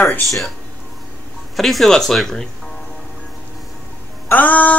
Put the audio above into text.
Pirate ship. How do you feel about slavery?